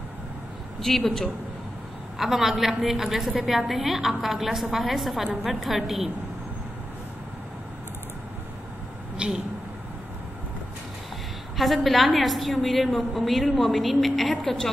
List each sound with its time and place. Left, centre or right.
0.7 s a man's voice: centre
2.1 s a woman's voice: centre
9.1 s speech: right
11.5 s a woman's voice: centre